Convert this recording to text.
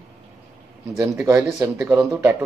ଯେମିତି କହିଲି ସେମିତି କରନ୍ତୁ। ଟାଟୁ।